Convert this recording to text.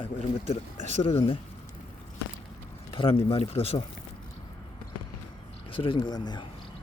아이고, 이런 것들은 쓰러졌네. 바람이 많이 불어서 쓰러진 것 같네요.